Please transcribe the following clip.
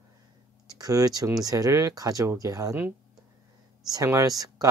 그 증세를 가져오게 한 생활 습관.